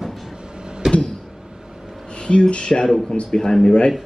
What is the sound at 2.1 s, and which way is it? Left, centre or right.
Speech, left.